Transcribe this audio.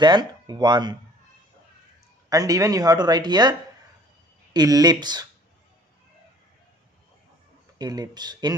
Than 1. And even you have to write here ellipse. Ellipse. In